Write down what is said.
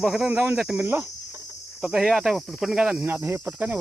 बकरं जाऊन जाते म्हणलं. तर आता हे आता पटकन का आता हे पटकन.